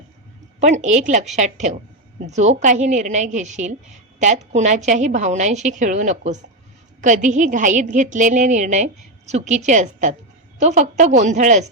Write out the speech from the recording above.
पण एक लक्षात ठेव, जो काही निर्णय घेशील त्यात कुणाच्याही भावनांशी खेळू नकोस. कधीही घाईत घेतलेले निर्णय चुकीचे असतात. तो फक्त गोंधळ असतो.